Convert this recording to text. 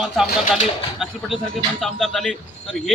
माणसं आमदार झाले, नासिर पटेल सारखे माणसं आमदार झाले, तर हे.